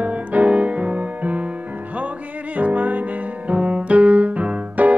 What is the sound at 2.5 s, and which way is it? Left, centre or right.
Music, right.